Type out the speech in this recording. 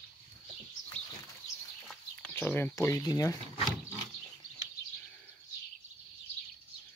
Aici avem poi din el.